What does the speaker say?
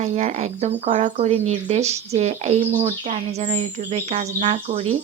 ভাইয়ার একদম কড়াকড়ি নির্দেশ যে এই মুহূর্তে আমি যেন ইউটিউবে কাজ না করি।